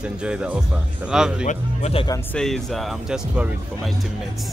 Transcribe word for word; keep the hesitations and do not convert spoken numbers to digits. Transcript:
Enjoy the offer. The Lovely. What, what I can say is uh, I'm just worried for my teammates.